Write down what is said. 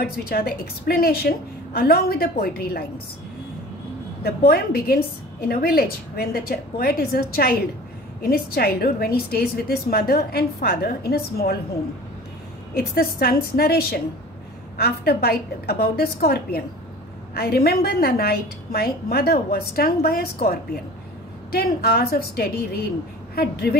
Which are the explanation along with the poetry lines. The poem begins in a village when the poet is a child, in his childhood, when he stays with his mother and father in a small home. It's the son's narration after bite about the scorpion. I remember the night my mother was stung by a scorpion. 10 hours of steady rain had driven